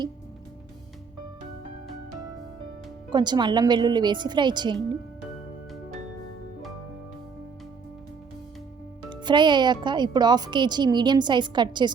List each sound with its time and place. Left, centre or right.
3.1 s speech: centre
9.0 s speech: centre